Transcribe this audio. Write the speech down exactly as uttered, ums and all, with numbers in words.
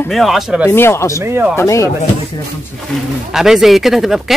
مية وعشرة بس. ب مية وعشرة. مية وعشرة تمام. بس. عباية زي كده هتبقى بكام؟